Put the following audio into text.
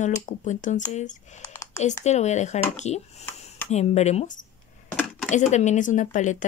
No lo ocupo, entonces este lo voy a dejar aquí en veremos. Esta también es una paleta.